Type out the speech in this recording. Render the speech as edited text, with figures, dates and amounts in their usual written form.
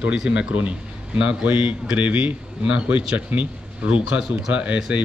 थोड़ी सी मैक्रोनी, ना कोई ग्रेवी ना कोई चटनी, रूखा सूखा ऐसे ही।